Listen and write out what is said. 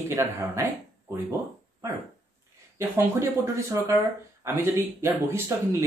এইকেইটা ধাৰণাই কৰিব পাৰোঁ। এতিয়া সংসদীয় পদ্ধতি চৰকাৰৰ আমি যদি ইয়াৰ বৈশিষ্ট্যখিনিলৈ